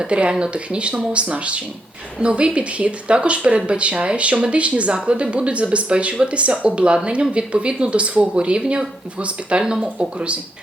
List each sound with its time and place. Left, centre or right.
0.0 s speech: right